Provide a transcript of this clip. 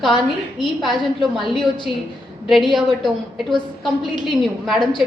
కానీ ఈ ప్యాజెంట్లో మళ్ళీ వచ్చి రెడీ అవ్వటం, it was completely new. Madam.